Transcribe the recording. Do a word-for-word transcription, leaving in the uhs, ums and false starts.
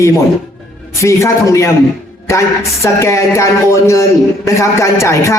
หมด ฟรีค่าธรรมเนียม การสแกนการโอนเงินนะครับ การจ่ายค่า